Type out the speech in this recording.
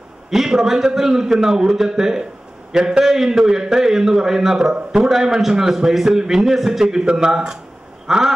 ഈ പ്രപഞ്ചത്തിൽ നിൽക്കുന്ന ഊർജത്തെ 8 × 8 എന്ന് പറയുന്ന 2 ഡയമെൻഷണൽ സ്പേസിൽ വിന്യസിച്ച് കിട്ടുന്ന ആ